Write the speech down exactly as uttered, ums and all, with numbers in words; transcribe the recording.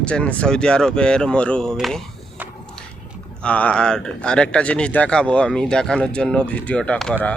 Saudi আরবের মরুভূমি। আর আরেকটা জিনিস দেখাবো আমি, দেখানোর জন্য ভিডিওটা করা।